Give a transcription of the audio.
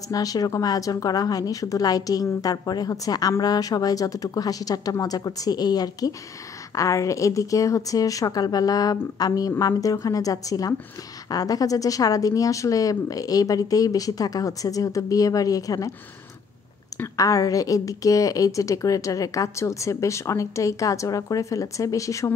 না সেরকম আয়োজন করা হয়নি, শুধু লাইটিং, তারপরে হচ্ছে আমরা সবাই যতটুকু হাসি ঠাট্টা মজা করছি এই আর কি। আর এদিকে হচ্ছে সকালবেলা আমি মামিদের ওখানে যাচ্ছিলাম। দেখা যায় যে সারাদিনই আসলে এই বাড়িতেই বেশি থাকা হচ্ছে, যেহেতু বিয়ে বাড়ি এখানে। আর এদিকে এই যে ডেকোরেটরের কাজ চলছে, বেশ অনেকটাই কাজ ওরা করে ফেলেছে, বেশি সময়।